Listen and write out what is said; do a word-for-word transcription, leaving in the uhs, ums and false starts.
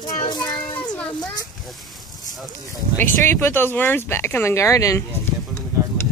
Mama. Make sure you put those worms back in the garden. Yeah, you gotta put them in the garden.